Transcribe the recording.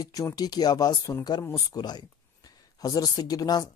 चींटी की आवाज़ सुनकर मुस्कुराए। हज़रत सय्यदना।